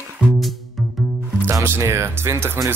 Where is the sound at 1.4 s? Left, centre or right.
Right.